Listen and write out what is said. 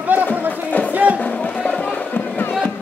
Para formación inicial.